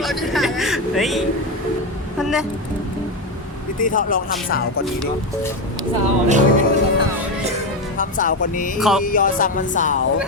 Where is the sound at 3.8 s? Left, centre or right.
Left.